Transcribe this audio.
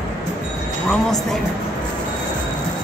We're almost there.